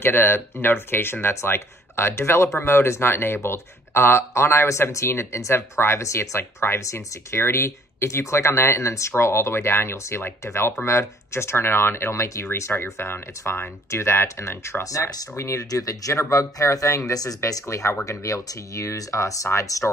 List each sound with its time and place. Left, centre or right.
0.0 s speech: left
1.3 s speech: left